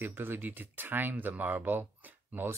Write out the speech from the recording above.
The ability to time the marble. Most